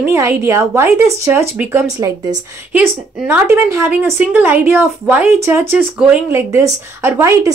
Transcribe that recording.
Any idea why this church becomes like this. He is not even having a single idea of why church is going like this or why it is.